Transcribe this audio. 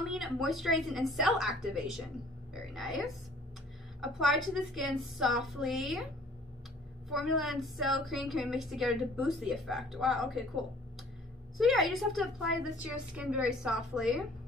Moisturizing and cell activation. Very nice. Apply to the skin softly. Formula and cell cream can be mixed together to boost the effect. Wow, okay, cool. So yeah, you just have to apply this to your skin very softly.